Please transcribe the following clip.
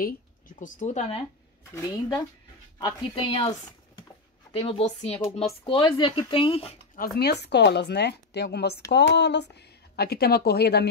De costura, né? Linda. Aqui tem uma bolsinha com algumas coisas e aqui tem as minhas colas, né? Tem algumas colas. Aqui tem uma correia da minha.